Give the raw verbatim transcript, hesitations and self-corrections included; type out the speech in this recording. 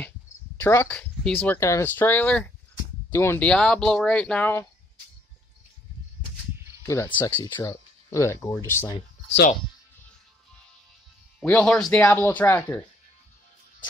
Truck. He's working on his trailer, doing Diablo right now. Look at that sexy truck. Look at that gorgeous thing. So, Wheel Horse Diablo tractor.